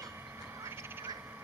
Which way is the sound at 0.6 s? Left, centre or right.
Right.